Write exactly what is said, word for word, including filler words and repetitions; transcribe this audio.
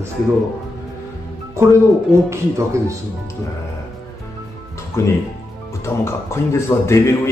ですけど、これの大きいだけですよ。特に歌もかっこいいんですわ。 Devil。